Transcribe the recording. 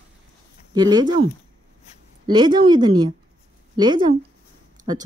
ये ले जाऊं, ले जाऊं ये धनिया ले जाऊं? अच्छा।